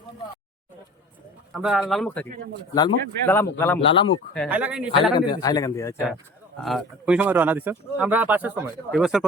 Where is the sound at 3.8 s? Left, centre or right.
Left.